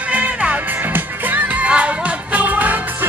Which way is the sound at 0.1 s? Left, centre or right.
Right.